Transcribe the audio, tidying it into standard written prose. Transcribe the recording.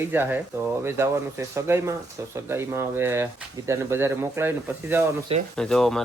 થઈ જાહે. તો હવે જવાનું છે સગાઈમાં. તો સગાઈમાં હવે ગીતાને બજારે મોકલાવીને પછી જવાનું છે. જો.